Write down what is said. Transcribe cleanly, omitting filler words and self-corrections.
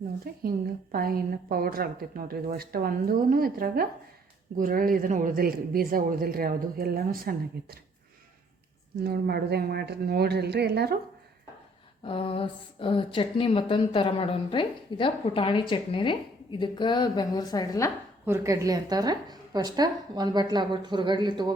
ನೋಡಿರಿ, ಹಿಂಗೆ fine powder ಆಗ್ತೈತೆ ನೋಡಿರಿ ಇದು. ಅಷ್ಟು ಒಂದೂ ಇದ್ರಾಗ ಗುರಳ್ಳಿ ಇದನ್ನು ಉಳ್ದಿಲ್ಲ ರೀ, ಬೀಜ ಉಳ್ದಿಲ್ಲ ರೀ ಯಾವುದು, ಎಲ್ಲನೂ ಸಣ್ಣಾಗೈತೆ ರೀ. ನೋಡಿ ಮಾಡೋದು ಹೆಂಗೆ ಮಾಡ್ರಿ ನೋಡ್ರಿಲ್ರಿ ಎಲ್ಲರೂ. ಚಟ್ನಿ ಮತ್ತೊಂದು ಥರ ಮಾಡೋಣ ರೀ. ಇದು ಪುಟಾಣಿ ಚಟ್ನಿ ರೀ. ಇದಕ್ಕೆ ಬೆಂಗ್ಳೂರು ಸೈಡೆಲ್ಲ ಹುರ್ಕಡ್ಲಿ ಅಂತಾರೆ. ಫಸ್ಟ ಒಂದು ಬಟ್ಲು ಆಗೋಷ್ಟು ಹುರ್ಗಡ್ಲಿ.